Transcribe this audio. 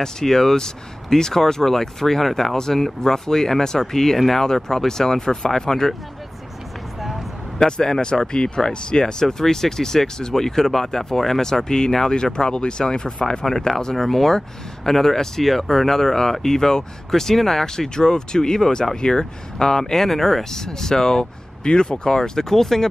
STOs. These cars were like 300,000 roughly MSRP, and now they're probably selling for 500. 366,000. That's the MSRP price. Yeah, so 366 is what you could have bought that for, MSRP. Now these are probably selling for 500,000 or more. Another STO or another Evo. Christine and I actually drove two Evos out here, and an Urus. So beautiful cars. The cool thing